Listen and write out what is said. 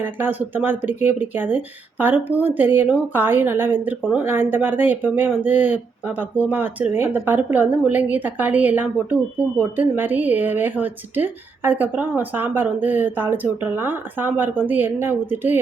எனக்கெலாம் சுத்தமாக அது பிடிக்கவே பிடிக்காது. பருப்பும் தெரியணும், காயும் நல்லா வெந்திருக்கணும். நான் இந்த மாதிரி தான் எப்போவுமே வந்து பக்குவமாக வச்சுருவேன். அந்த பருப்பில் வந்து முள்ளங்கி, தக்காளி எல்லாம் போட்டு உப்பும் போட்டு இந்த மாதிரி வேக வச்சுட்டு அதுக்கப்புறம் சாம்பார் வந்து தாளித்து விட்டுறலாம். சாம்பாருக்கு வந்து எண்ணெய் ஊற்றிட்டு.